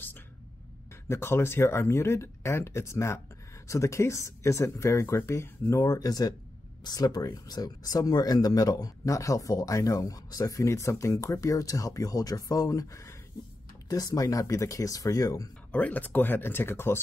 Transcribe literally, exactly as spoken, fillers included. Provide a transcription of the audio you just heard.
The colors here are muted and it's matte. So the case isn't very grippy, nor is it slippery. So somewhere in the middle. Not helpful, I know. So if you need something grippier to help you hold your phone, this might not be the case for you. All right, let's go ahead and take a closer